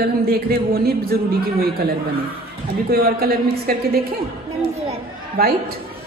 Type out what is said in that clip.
हम देख रहे हैं वो नहीं जरूरी कि वही कलर बने। अभी कोई और कलर मिक्स करके देखें। वाइट।